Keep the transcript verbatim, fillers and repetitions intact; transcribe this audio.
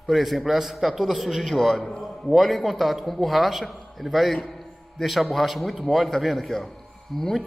Por exemplo, essa que está toda suja de óleo. O óleo em contato com borracha, ele vai deixar a borracha muito mole, tá vendo aqui, ó? Muito.